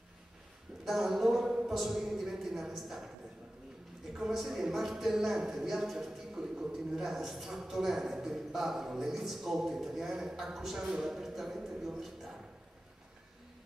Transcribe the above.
Da allora Pasolini diventa inarrestabile e con una serie martellante di altri articoli continuerà a strattonare per il bavero l'elite colta italiana, accusandola apertamente di omertà.